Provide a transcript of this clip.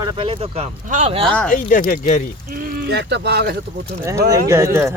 পেলে তো কাম। হ্যাঁ। এই দেখে গেরি। একটা পাওয়া গেছে তো প্রথমে। এই।